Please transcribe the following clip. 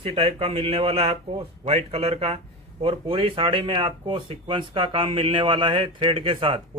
इसी टाइप का मिलने वाला है आपको व्हाइट कलर का, और पूरी साड़ी में आपको सीक्वेंस का काम मिलने वाला है थ्रेड के साथ।